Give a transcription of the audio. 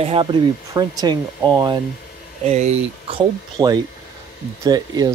I happen to be printing on a cold plate that is